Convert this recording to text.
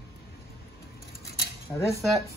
Now this